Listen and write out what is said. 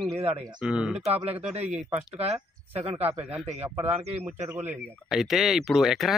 లేదు ఆడ. ఇక రెండు కాపులతోటి ఫస్ట్ కాయ సెకండ్ కాపే అంతే, అప్పటిదానికి ముచ్చట కూడా లేదు ఇక. అయితే ఇప్పుడు ఎకరా.